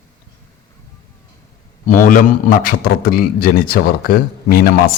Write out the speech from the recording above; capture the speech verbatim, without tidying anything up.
മൂലം നക്ഷത്രത്തിൽ ജനിച്ചവർക്ക് മീനമാസം.